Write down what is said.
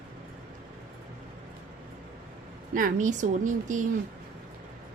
น่ะมีศูนย์จริงๆ